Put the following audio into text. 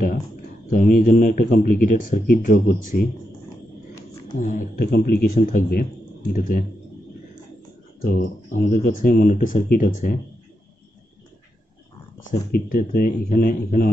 তো আমি এই জন্য একটা complicated circuit draw করছি, একটা কমপ্লিকেশন থাকবে এটাতে। তো আমাদের কাছে এমন একটা সার্কিট আছে, সার্কিটটাতে এখানে এখানে।